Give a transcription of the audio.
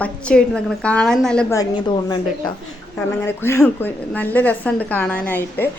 പച്ചയായിട്ട് നിൽക്കണം, കാണാൻ നല്ല ഭംഗി തോന്നുന്നുണ്ട് കേട്ടോ. കാരണം അങ്ങനെ നല്ല രസമുണ്ട് കാണാനായിട്ട്.